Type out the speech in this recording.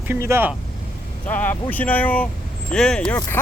핍니다. 자, 보시나요? 예, 여기.